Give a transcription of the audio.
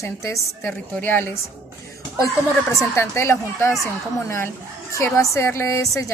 Entes territoriales. Hoy, como representante de la Junta de Acción Comunal, quiero hacerle ese